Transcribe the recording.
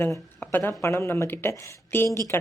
அப்போ தான் பணம் நம்மக்கிட்ட தேங்கி.